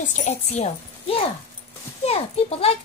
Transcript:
Mr. Ezio. Yeah, people like